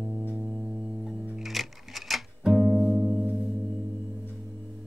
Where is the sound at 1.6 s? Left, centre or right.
Centre.